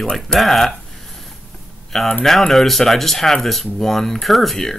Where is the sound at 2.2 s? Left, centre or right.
Centre.